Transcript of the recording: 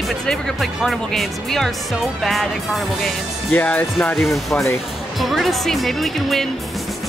But today we're gonna play carnival games. We are so bad at carnival games. Yeah, it's not even funny. But we're gonna see, maybe we can win.